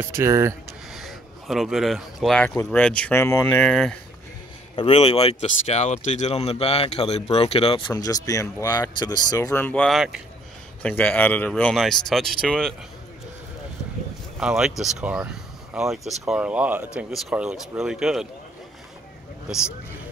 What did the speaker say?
Shifter, a little bit of black with red trim on there. I really like the scallop they did on the back, how they broke it up from just being black to the silver and black. I think that added a real nice touch to it. I like this car. I like this car a lot. I think this car looks really good. This